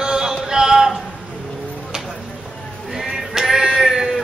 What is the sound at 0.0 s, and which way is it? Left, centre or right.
Music, centre.